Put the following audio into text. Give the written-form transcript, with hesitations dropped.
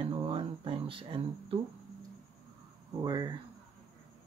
N1 times N2, where